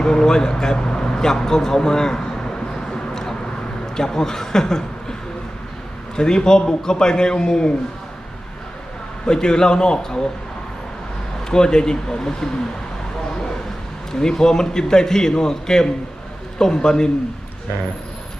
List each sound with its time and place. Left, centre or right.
0.0 s speech: centre
2.9 s a sound: centre
3.9 s speech: centre
6.1 s a man's voice: centre
9.2 s a man's voice: centre
11.4 s speech: centre
14.1 s speech: centre